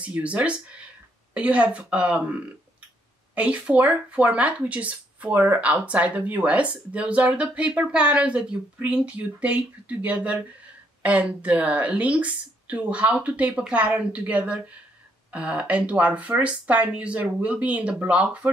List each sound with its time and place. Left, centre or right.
0.0 s a woman's voice: centre
3.3 s speech: centre